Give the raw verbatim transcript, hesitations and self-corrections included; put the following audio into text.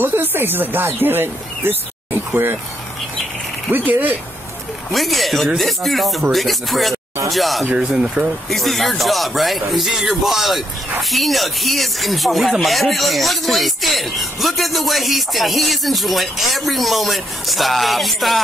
Look at his face. He's like, God damn it, this queer. We get it. We get it. Like, this dude is the biggest queer at the job. Is yours in the truck? He's your job, right? He's your boy. Like, he knows. He is enjoying oh, every look, look at the way he's standing. Look at the way he's standing. He is enjoying every moment. Stop! Stop!